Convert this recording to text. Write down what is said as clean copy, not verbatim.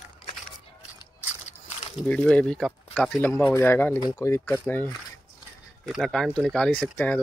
Video ये भी काफ़ी लंबा हो जाएगा, लेकिन कोई दिक्कत नहीं, इतना टाइम तो निकाल ही सकते हैं।